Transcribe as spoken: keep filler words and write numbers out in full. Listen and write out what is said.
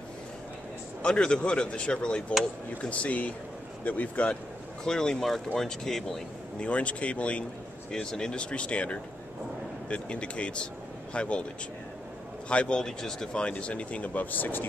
Under the hood of the Chevrolet Volt, you can see that we've got clearly marked orange cabling. And the orange cabling is an industry standard that indicates high voltage. High voltage is defined as anything above sixty.